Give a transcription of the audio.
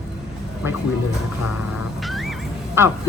ไม่คุยเลยนะครับ อ้าว